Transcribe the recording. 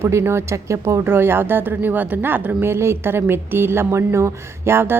ಪುಡಿನೋ ಚಕ್ಕೆ ಪೌಡ್ರೋ ಯಾವುದಾದ್ರೂ ನೀವು ಅದನ್ನು ಅದ್ರ ಮೇಲೆ ಈ ಥರ ಮೆತ್ತಿ ಇಲ್ಲ ಮಣ್ಣು ಯಾವುದಾದ್ರೂ.